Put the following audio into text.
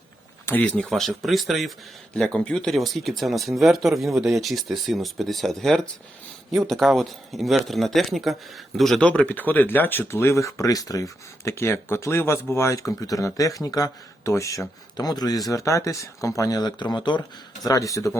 Різних ваших пристроїв, для комп'ютерів, оскільки це у нас інвертор, він видає чистий синус 50 Гц. І отака от інверторна техніка дуже добре підходить для чутливих пристроїв, такі як котли у вас бувають, комп'ютерна техніка тощо. Тому, друзі, звертайтесь, компанія «Електромотор» з радістю допоможе.